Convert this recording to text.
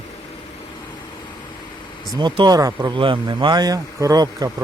З мотора проблем немає, коробка.